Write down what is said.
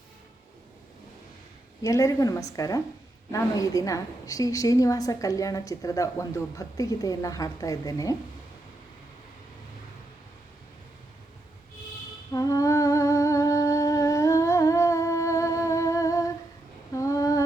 ಎಲ್ಲರಿಗೂ ನಮಸ್ಕಾರ. ನಾನು ಈ ದಿನ ಶ್ರೀ ಶ್ರೀನಿವಾಸ ಕಲ್ಯಾಣ ಚಿತ್ರದ ಒಂದು ಭಕ್ತಿಗೀತೆಯನ್ನು ಹಾಡ್ತಾ ಇದ್ದೇನೆ. ಆ.